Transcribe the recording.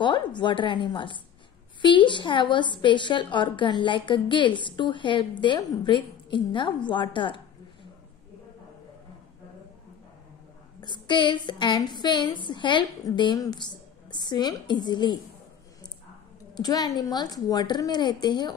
Called water animals. Fish have a special organ like a gills to help them breathe in the water. Scales and fins help them swim easily. जो animals water में रहते हैं,